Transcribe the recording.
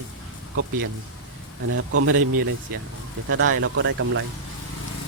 ก็เปลี่ยน นะครับ ก็ไม่ได้มีอะไรเสียหายแต่ถ้าได้เราก็ได้กำไร